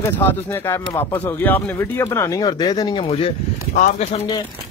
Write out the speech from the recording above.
के साथ उसने कहा मैं वापस हो गया। आपने वीडियो बनानी है और दे देनी है मुझे, आपके समझे।